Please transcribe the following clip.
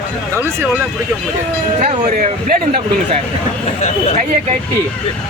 தனுஷ் எவ்வளோ பிடிக்கும் உங்களுக்கு? சார், ஒரு பிளேடு இருந்தால் கொடுங்க சார், கையை கட்டி.